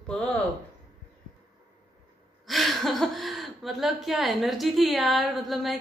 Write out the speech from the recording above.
मतलब क्या एनर्जी थी यार, मतलब मैं।